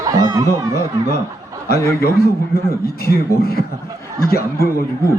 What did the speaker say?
아, 누나구나, 누나. 아니, 여기서 보면은 이 뒤에 머리가 이게 안 보여가지고.